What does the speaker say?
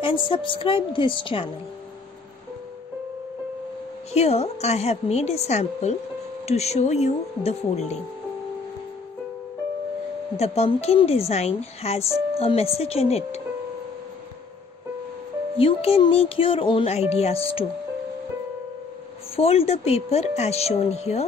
And subscribe this channel. Here I have made a sample to show you the folding. The pumpkin design has a message in it. You can make your own ideas too. Fold the paper as shown here.